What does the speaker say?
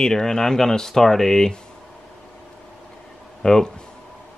And I'm gonna start a, oh.